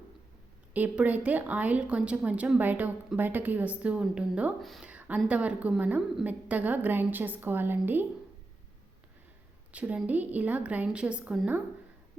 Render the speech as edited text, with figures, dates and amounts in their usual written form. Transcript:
ఎప్పుడైతే ఆయిల్ కొంచెం కొంచెం బయటకి వస్తూ ఉంటుందో అంతవరకు మనం మెత్తగా గ్రైండ్ చేసుకోవాలండి. చూడండి, ఇలా గ్రైండ్ చేసుకున్న.